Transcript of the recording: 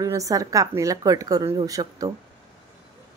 आवडीनुसार कापणीला कट करून घेऊ शकतो.